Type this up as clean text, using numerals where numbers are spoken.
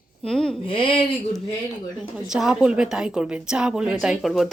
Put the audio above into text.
Very good, very good. যা বলবে তাই করবে, যা বলবে তাই করবো।